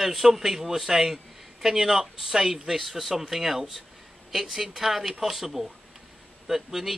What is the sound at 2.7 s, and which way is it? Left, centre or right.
Speech, centre.